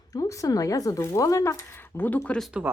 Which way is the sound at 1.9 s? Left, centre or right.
Left.